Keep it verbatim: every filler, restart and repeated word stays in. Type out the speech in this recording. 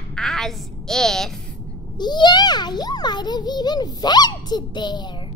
As if. Yeah, you might have even vented there.